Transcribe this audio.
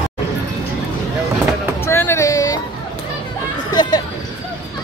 Trinity.